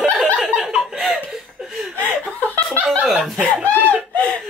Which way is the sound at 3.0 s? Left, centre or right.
Centre.